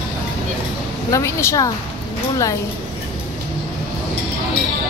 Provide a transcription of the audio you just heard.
Lami ni siya. Gulay.